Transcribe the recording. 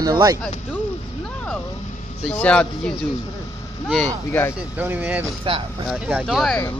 The light. A deuce? No. So shout out to YouTube. No. Yeah, we got. Shit don't even have a top. Gotta get up in the